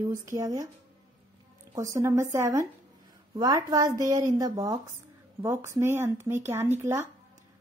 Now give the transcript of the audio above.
Use किया गया। Question number 7, what was there in the box? Box में अंत में क्या निकला?